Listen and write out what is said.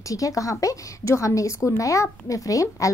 ठीक है, कहाँ पे, जो हमने इसको नया फ्रेम।